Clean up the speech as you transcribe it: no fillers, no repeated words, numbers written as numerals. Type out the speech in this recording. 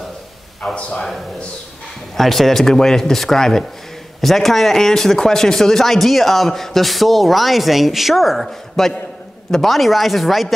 Outside of this. I'd say that's a good way to describe it. Does that kind of answer the question? So this idea of the soul rising, sure, but the body rises right